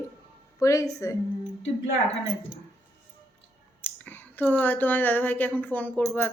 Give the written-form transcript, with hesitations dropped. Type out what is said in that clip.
পড়ে গেছে। টিপগুলো আঠা নাই। তো তোমার দাদাভাইকে এখন ফোন করবো।